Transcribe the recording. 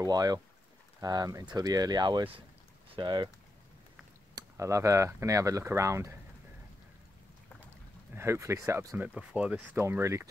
A while, until the early hours. So I'm gonna have a look around and hopefully set up something before this storm really